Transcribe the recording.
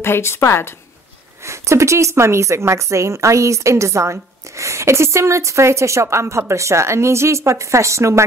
Page spread. To produce my music magazine, I used InDesign. It is similar to Photoshop and Publisher and is used by professional.